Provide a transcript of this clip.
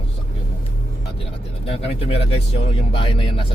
Sasakyan, no? Atin nakatira. Diyan kami tumira, guys, yung bahay na yan nasa